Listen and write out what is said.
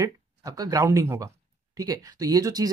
आपका ग्राउंडिंग होगा, ठीक है। तो ये जो चीज।